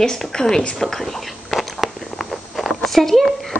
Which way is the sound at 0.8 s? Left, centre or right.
Centre.